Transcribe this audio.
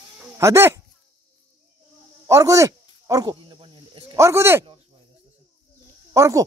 दे अर्को दे, अर्को अर्को दे, अर्को।